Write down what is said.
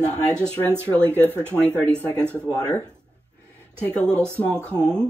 I just rinse really good for 20-30 seconds with water. Take a little small comb.